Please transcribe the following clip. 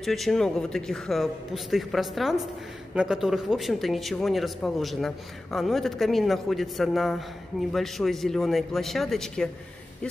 Очень много вот таких пустых пространств, на которых, в общем-то, ничего не расположено. Ну этот камин находится на небольшой зеленой площадочке. И,